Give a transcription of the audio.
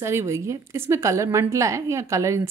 सारी वही है। इसमें कलर मंडला है या कलर।